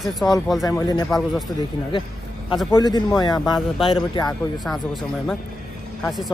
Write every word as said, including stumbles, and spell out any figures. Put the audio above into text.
चहल पहल चाहिँ मैले नेपालको जस्तो देखिनँ क्या। आज पहिलो दिन म यहाँ बाहिरपट्टि आएको यो साँझको समयमा खासै।